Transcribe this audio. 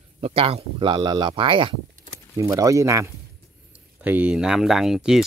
Nó cao là phái à. Nhưng mà đối với Nam thì Nam đang chia.